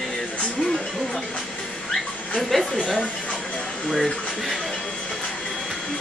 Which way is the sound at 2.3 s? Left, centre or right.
Centre.